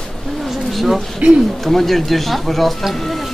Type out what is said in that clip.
Все. Командир, держите, пожалуйста.